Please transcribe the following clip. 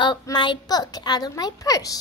my book out of my purse.